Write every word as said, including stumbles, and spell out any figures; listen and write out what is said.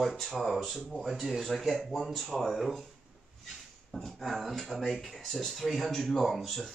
White tiles. So what I do is I get one tile and I make, so it's three hundred long, so.